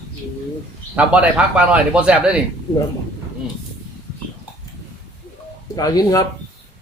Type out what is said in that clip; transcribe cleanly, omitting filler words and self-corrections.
ถ้าบ่ได้พักปลาหน่อยนี่บ่แซ่บได้นี่ การกินครับ